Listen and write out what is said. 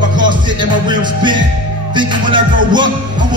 My car sit and my rim spin. Thinking when I grow up, I